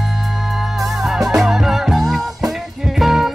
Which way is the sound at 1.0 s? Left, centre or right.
Centre.